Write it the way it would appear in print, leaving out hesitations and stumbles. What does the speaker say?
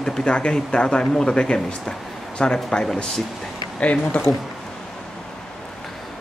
Pitää kehittää jotain muuta tekemistä sadepäivälle sitten. Ei muuta kuin.